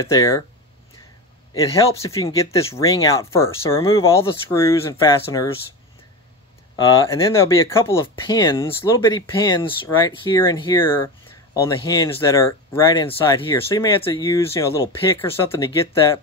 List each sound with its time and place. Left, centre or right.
0.0 s speech: centre
1.5 s speech: centre
6.9 s speech: centre